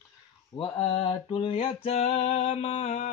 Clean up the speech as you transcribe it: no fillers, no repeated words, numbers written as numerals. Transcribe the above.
وآتوا اليتامى.